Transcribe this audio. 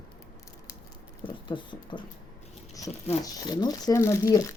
Просто супер. Що тут у нас ще? Ну, це набір.